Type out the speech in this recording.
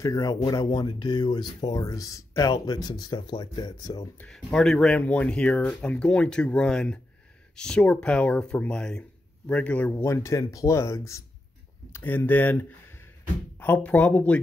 Figure out what I want to do as far as outlets and stuff like that. So I already ran one here. I'm going to run shore power for my regular 110 plugs, and then I'll probably